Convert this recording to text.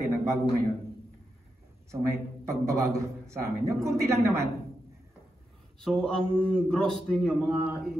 Nagbago ngayon. So may pagbabago sa amin. Yung kunti lang naman. So ang gross ninyo, mga